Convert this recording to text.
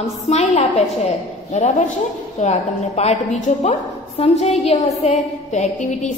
આમ સ્માઇલ આપે છે, બરાબર છે? તો આ તમને પાર્ટ બીજો પણ સમજાઈ ગયો હશે. તો એક્ટિવિટી.